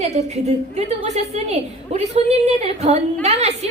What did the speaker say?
그득그득 오셨으니 우리 손님네들 건강하시오.